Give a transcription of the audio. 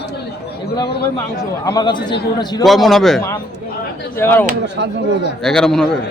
এগুলো আমার ভাই মাংস, আমার কাছে যে গরুটা ছিল। কয় মণ হবে? 11 মণ। 11 মণ হবে।